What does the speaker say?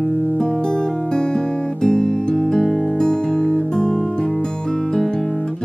(no speech)